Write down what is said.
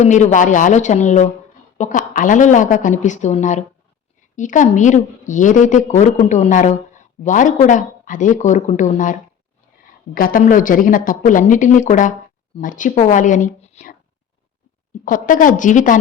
మీరు వారి ఆలోచనల్లో ఒక అలలులాగా కనిపిస్తూ ఉన్నారు. ఇక మీరు ఏదైతే కోరుకుంటూ ఉన్నారో వారు కూడా అదే కోరుకుంటూ ఉన్నారు. గతంలో జరిగిన తప్పులన్నిటినీ కూడా మర్చిపోవాలి అని, కొత్తగా జీవితాన్ని.